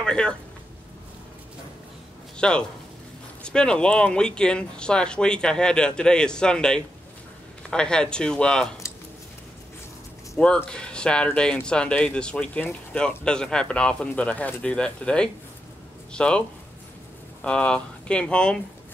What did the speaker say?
Over here. So, it's been a long weekend slash week. I had to, today is Sunday. I had to work Saturday and Sunday this weekend. Doesn't happen often, but I had to do that today. So, came home.